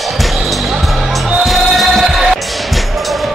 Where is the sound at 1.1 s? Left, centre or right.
Centre.